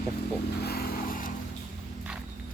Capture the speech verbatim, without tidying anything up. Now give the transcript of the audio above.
โอ้โห